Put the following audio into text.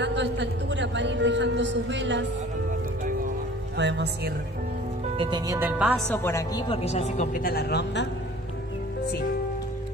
A esta altura para ir dejando sus velas. Podemos ir deteniendo el paso por aquí porque ya se completa la ronda. Sí.